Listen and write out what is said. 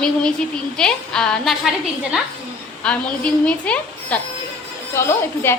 আমি ঘুমিয়েছি 3টে, না 3:30 না, আর মনিদি ঘুমিয়েছে 4টে। চলো একটু দেখ।